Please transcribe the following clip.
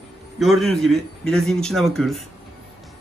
Gördüğünüz gibi bileziğin içine bakıyoruz.